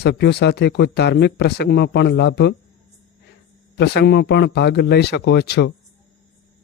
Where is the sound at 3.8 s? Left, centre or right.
Left.